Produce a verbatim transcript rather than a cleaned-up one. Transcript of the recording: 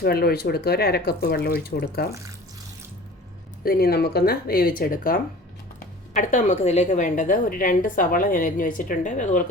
വെള്ളം ഒഴിച്ച് കൊടുക്കുക. ഒരു അര കപ്പ് വെള്ളം ഒഴിച്ച് കൊടുക്കാം. ഇതിനി നമുക്കൊന്ന് വേവിച്ചെടുക്കാം. അടുത്ത നമുക്കിതിലേക്ക് വേണ്ടത് ഒരു രണ്ട് സവാള ഞാൻ അരിഞ്ഞ് വെച്ചിട്ടുണ്ട്. അതുപോലെ.